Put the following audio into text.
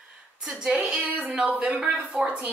Today is November the 14th.